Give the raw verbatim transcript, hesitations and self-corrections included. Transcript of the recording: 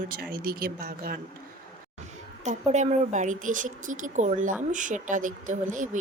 চারিদিকে বাগান। তারপরে আমরা ওর বাড়িতে এসে কী কী করলাম সেটা দেখতে হলে।